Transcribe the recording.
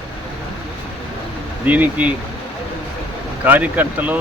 దీనికి కార్యకర్తలు,